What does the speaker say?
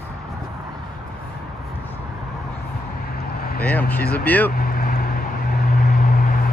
Damn, she's a beaut.